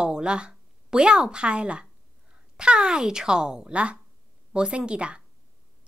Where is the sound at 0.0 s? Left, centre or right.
Centre.